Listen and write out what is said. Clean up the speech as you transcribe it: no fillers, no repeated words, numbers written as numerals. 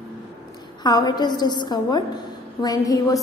How it is discovered? When he was